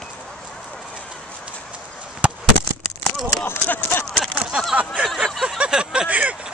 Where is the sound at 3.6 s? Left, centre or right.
Left.